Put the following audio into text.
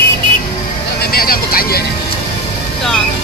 那妹妹好像不敢远。对啊。